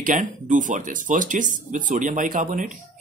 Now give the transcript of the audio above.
We can do for this. First is with sodium bicarbonate.